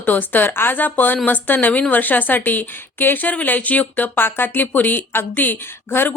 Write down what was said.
तर आज आपण मस्त नवीन वर्षासाठी केशर विलायचीयुक्त पाकातली पुरी अगदी घरगुती.